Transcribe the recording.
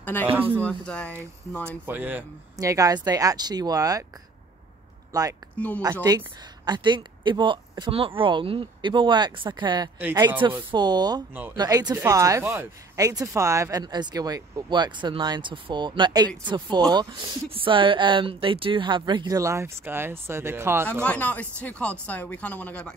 And 8 hours of work a day, 9 for But yeah. him. Yeah, guys, they actually work. Like I Normal jobs. think Ibo, if I'm not wrong, Ibo works like a 8 to 4. No, No, 8 to 5. 8 to 5. 8 to 5, and Özge works a 9 to 4. No, 8 to 4. So they do have regular lives, guys. So they can't. And right now it's too cold, so we kind of want to go back.